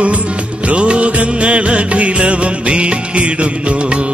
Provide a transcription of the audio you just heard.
രോഗങ്ങളഖിലവും നീക്കിടുന്നു.